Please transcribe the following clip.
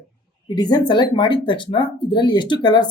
ಈ design select ಮಾಡಿದ ತಕ್ಷಣ ಇದರಲ್ಲಿ ಎಷ್ಟು ಕಲರ್ಸ್.